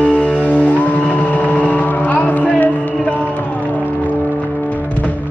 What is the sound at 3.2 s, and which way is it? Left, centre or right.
Music, left.